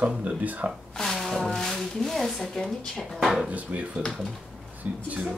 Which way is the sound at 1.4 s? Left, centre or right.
Centre.